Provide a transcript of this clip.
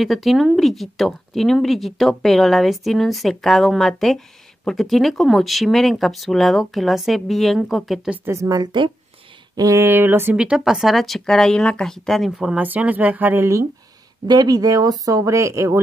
Tiene un brillito, pero a la vez tiene un secado mate, porque tiene como shimmer encapsulado que lo hace bien coqueto este esmalte. Los invito a pasar a checar ahí en la cajita de información. Les voy a dejar el link de videos sobre